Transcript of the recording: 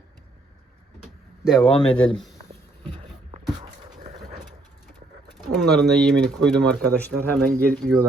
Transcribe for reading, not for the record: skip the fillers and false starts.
Devam edelim. Onların da yemini koydum arkadaşlar. Hemen gelip yiyorlar.